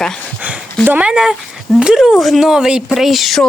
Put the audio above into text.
До мене друг новий прийшов.